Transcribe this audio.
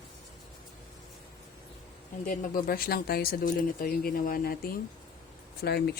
And then, magbabrush lang tayo sa dulo nito yung ginawa nating flour mixture.